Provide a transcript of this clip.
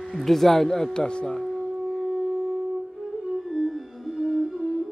Design ata sa.